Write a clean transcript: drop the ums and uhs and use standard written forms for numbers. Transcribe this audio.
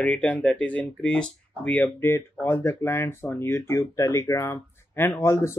Return that is increased. We update all the clients on YouTube, Telegram, and all the